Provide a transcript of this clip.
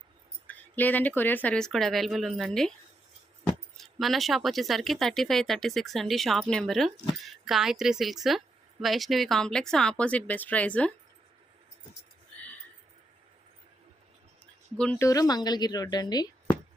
లేదంటే courier service కూడా available ఉందండి. మన షాప్ వచ్చేసరికి 35, 36 అండి shop number. Gayatri silks, Vaishnavi complex, opposite best price, Guntur Mangalagiri road అండి.